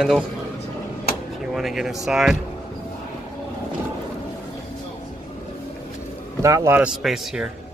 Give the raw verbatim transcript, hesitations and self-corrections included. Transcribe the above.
Handle if you want to get inside. Not a lot of space here.